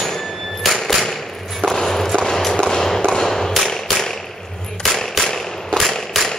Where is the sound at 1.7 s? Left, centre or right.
Centre.